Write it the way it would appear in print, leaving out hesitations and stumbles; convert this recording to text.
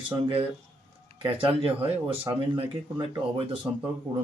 সঙ্গে ক্যাচাল যে হয়, ওর স্বামীর নাকি কোনো একটা অবৈধ সম্পর্ক কোনো।